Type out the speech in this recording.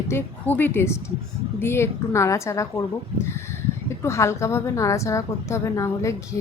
খেতে খুবই টেস্টি। দিয়ে একটু নাড়াচাড়া করব, একটু হালকাভাবে নাড়াচাড়া করতে হবে, না হলে।